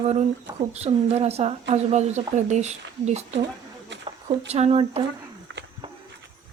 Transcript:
वरून खूप सुंदर असा आजूबाजूचा प्रदेश दिसतो, खूप छान वाटतं.